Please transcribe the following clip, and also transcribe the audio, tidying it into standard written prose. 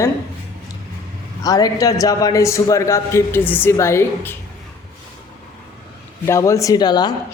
আরেকটা জাপানি super cub 50 CC bike, double সিটালা।